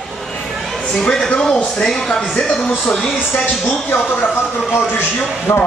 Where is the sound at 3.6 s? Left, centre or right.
Left.